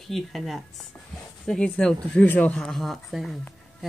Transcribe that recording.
Peanuts. So he's so hat saying.